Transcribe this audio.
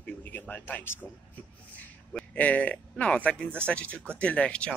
Ligę Maltańską. No, tak więc w zasadzie tylko tyle chciałem.